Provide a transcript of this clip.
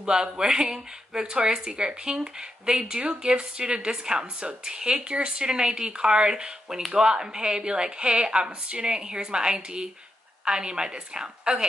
Love wearing Victoria's Secret pink. They do give student discounts, so take your student ID card when you go out and pay. Be like, hey, I'm a student, here's my ID, I need my discount. Okay,